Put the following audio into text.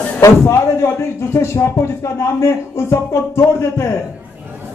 और सारे जो अधिक दूसरे श्रापों जिसका नाम ने उन सबको तोड़ देते हैं।